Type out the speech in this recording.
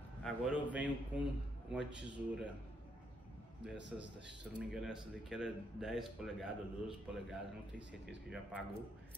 Agora eu venho com uma tesoura dessas, se eu não me engano, essa daqui era 10 polegadas ou 12 polegadas, não tenho certeza que já apagou.